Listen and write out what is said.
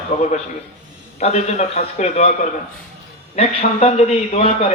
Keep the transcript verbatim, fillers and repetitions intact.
কবরবাসী, তাদের জন্য খাস করে দোয়া করবেন। নেক সন্তান যদি দোয়া করে।